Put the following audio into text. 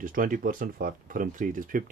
Is 20%, for firm 3 it is 50.